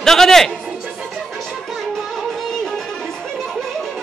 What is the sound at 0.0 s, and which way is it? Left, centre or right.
Music, centre.